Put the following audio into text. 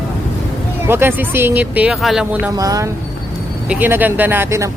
Huwag kang sisingit eh. Akala mo naman. Ikinaganda natin ang